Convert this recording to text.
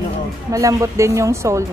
Malambot din yung sole.